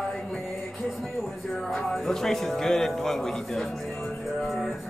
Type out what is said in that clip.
Lil Trace is good at doing what he does.